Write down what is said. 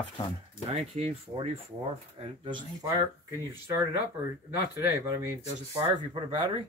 Ton. 1944. And does it fire? Can you start it up or not today? But I mean, does it fire if you put a battery?